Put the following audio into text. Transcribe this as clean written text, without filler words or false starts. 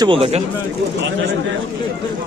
Болду, ака?